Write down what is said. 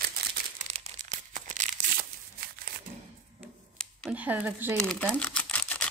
ونحرك جيدا.